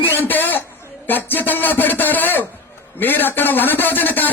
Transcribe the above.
అంటే ఖచ్చితంగా పెడతారు. మీరు అక్కడ వనభోజన.